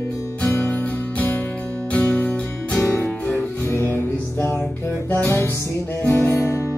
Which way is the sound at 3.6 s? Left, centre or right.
Left.